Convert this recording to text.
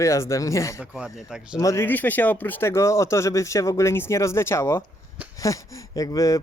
Wyjazdem, nie? No dokładnie, także. Modliliśmy się oprócz tego o to, żeby się w ogóle nic nie rozleciało. Jakby.